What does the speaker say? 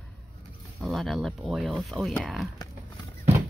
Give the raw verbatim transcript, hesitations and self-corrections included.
A lot of lip oils. Oh yeah.